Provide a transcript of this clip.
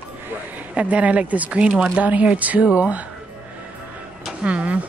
And then I like this green one down here too.